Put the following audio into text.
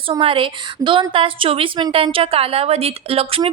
सुमारे 2 तास 24 मिनिटांच्या कालावधीत लक्ष्मी.